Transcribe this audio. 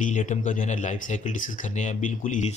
Latham का जो है ना life cycle discuss करने हैं, बिल्कुल इजी।